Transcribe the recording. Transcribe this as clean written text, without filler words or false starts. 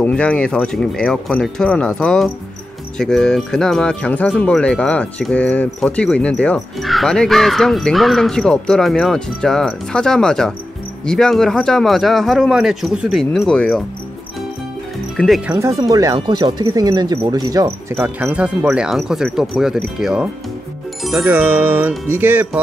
농장에서 지금 에어컨을 틀어놔서 지금 그나마 강사슴벌레가 지금 버티고 있는데요. 만약에 냉방장치가 없더라면 진짜 사자마자, 입양을 하자마자 하루 만에 죽을 수도 있는 거예요. 근데 강사슴벌레 암컷이 어떻게 생겼는지 모르시죠? 제가 강사슴벌레 암컷을 또 보여드릴게요. 짜잔! 이게